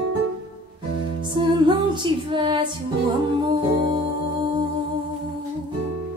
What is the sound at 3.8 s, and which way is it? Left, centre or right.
Music, centre.